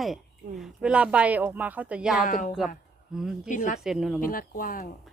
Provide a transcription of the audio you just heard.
อืม เวลาใบออกมาเขาจะยาวเป็นเกือบ 20 เซนนู่นหรอมั้ง ปินรัดกว้าง